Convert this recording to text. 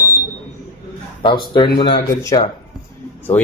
Tapos turn mo na agad siya. So,